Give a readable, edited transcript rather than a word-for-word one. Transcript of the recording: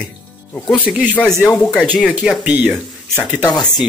Eu consegui esvaziar um bocadinho aqui a pia. Isso aqui tava assim,